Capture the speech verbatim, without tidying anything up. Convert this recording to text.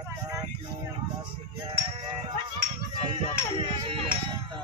आठ, नौ, दस, ग्यारह, बारह, चौदह, पंद्रह, सोलह, सत्रह।